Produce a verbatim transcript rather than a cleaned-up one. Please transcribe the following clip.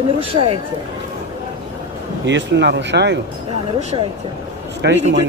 Нарушаете. Если нарушаю, Да, нарушаете. Скажите мой.